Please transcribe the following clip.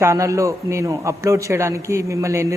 ఛానల్లో నేను అప్లోడ్ చేయడానికి మిమ్మల్ని ఎన్ని